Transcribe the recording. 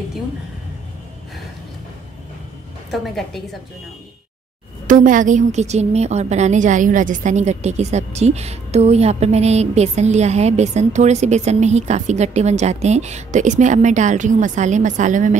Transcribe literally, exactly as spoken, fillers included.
लेती हूँ। तो मैं गट्टे की सब्ज़ी बनाऊँगी। तो मैं आ गई हूँ किचन में और बनाने जा रही हूँ राजस्थानी गट्टे की सब्ज़ी। तो यहाँ पर मैंने एक बेसन लिया है। बेसन थोड़े से बेसन में ही काफ़ी गट्टे बन जाते हैं। तो इसमें अब मैं डाल रही हूँ मसाले। मसालों में मैं।